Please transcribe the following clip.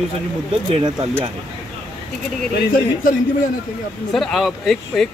दिवसांची मुद्दत देण्यात आली आहे. सर, हिंदी में जाना चाहिए आपको. सर, एक एक.